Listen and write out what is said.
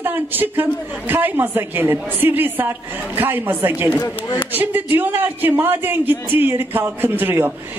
Buradan çıkın, Kaymaz'a gelin. Sivrihisar Kaymaz'a gelin. Şimdi diyorlar ki maden gittiği yeri kalkındırıyor.